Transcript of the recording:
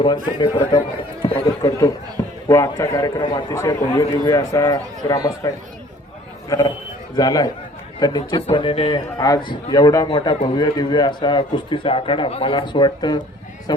सर्वांचं मी प्रथम स्वागत करतो व आजचा कार्यक्रम अतिशय भव्य दिव्य असा ग्रामस्थांना झाला आहे. तर निश्चितपणे आज एवढा मोठा भव्य दिव्य असा कुस्तीचा आखाडा मला असं वाटतं.